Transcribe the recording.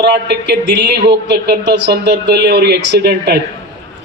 ಹೋರಾಟಕ್ಕೆ ದಿಲ್ಲಿಗೆ ಹೋಗ್ತಕ್ಕಂಥ ಸಂದರ್ಭದಲ್ಲಿ ಅವ್ರಿಗೆ ಆಕ್ಸಿಡೆಂಟ್ ಆಯ್ತು.